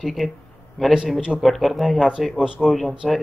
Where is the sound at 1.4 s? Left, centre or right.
Centre.